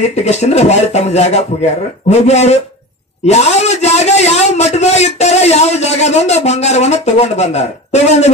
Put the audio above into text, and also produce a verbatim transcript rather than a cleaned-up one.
ಇಟ್ಟು ಹೊಳ್ಳಿ ತಮ್ಮ ಜಾಗಕ್ಕೆ ಹೋಗ್ಯಾರ. ಹೋಗ್ಯಾರು. ಯಾವ ಜಾಗ ಯಾವ ಮಠದಾಗ ಇಟ್ಟಾರ, ಯಾವ ಜಾಗದೊಂದು ಬಂಗಾರವನ್ನ ತಗೊಂಡು ಬಂದಾರ. ತಗೊಂಡು.